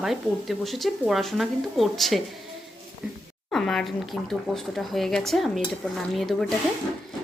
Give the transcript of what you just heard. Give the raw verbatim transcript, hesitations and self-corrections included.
পড়তে বসেছে, পড়াশোনা কিন্তু করছে। আমার কিন্তু পোস্তটা হয়ে গেছে, আমি এটা পর নামিয়ে দেবো এটাকে।